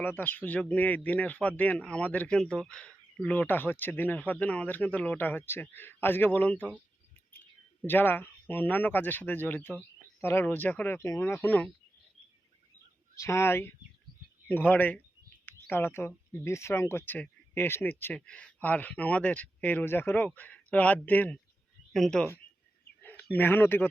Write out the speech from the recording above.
সুযোগ নিয়ে দিনের পর দিন আমাদের কিন্তু লোটা হচ্ছে, দিনের পর দিন আমাদের কিন্তু লোটা হচ্ছে। আজকে বলুন তো, যারা অন্যান্য কাজের সাথে জড়িত তারা রোজা করে কোনো না কোনো ছাই ঘরে তারা তো বিশ্রাম করছে, রেস্ট নিচ্ছে। আর আমাদের এই রোজা করেও রাত দিন কিন্তু মেহনতি।